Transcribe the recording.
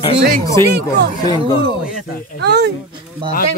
Cinco. Cinco. Ay.